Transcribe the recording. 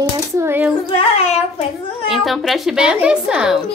Sou eu. Sou eu, sou eu. Então preste bem atenção.